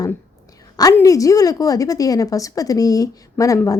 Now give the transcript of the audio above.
అన్ని జీవులకు అధిపతి అయిన పశుపతిని మనం.